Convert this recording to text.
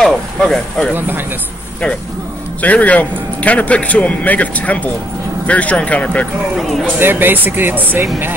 Oh, okay. The one behind us. Okay. So here we go. Counterpick to Omega Temple. Very strong counterpick. They're basically the same map.